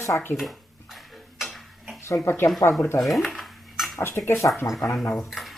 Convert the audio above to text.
ಸಾಕಿದು ಸ್ವಲ್ಪ ಕೆಂಪಾಗ್ಬಿಡ್ತವೆ, ಅಷ್ಟಕ್ಕೆ ಸಾಕು ಮಾಡ್ಕೊಳ್ಳೋಣ ನಾವು.